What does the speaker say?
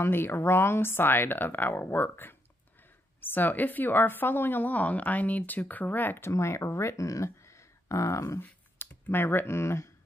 On the wrong side of our work. So if you are following along, I need to correct my written